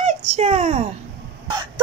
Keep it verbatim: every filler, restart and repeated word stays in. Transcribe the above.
Aja.